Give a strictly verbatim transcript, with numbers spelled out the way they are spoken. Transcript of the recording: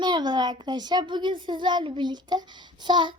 Merhabalar arkadaşlar. Bugün sizlerle birlikte saat